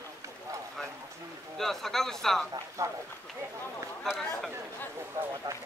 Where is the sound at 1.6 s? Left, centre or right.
Centre.